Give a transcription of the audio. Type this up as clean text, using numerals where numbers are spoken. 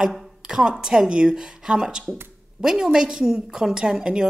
I can't tell you how much, when you're making content and